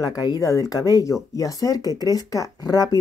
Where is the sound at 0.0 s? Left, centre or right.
Left.